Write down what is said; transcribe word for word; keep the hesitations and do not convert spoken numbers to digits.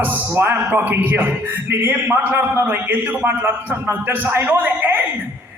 Why I'm talking here. నేను ఏం మాట్లాడుతున్నానో, ఎందుకు మాట్లాడుతున్నానో నాకు తెలుసు. I know the end.